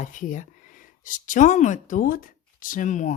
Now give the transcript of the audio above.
Що ми тут вчимо?